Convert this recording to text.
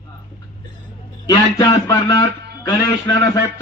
यांच्या स्मरणार्थ गणेश नानासाहेब.